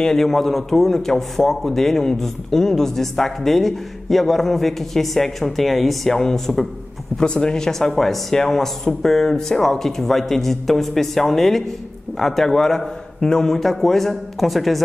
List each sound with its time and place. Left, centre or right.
0.0 s a man's voice: centre
7.2 s a man's voice: centre